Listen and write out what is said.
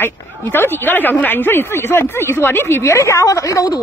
哎，你整几个了，小红脸？你说你自己说，你自己说，你比别的家伙整的都多。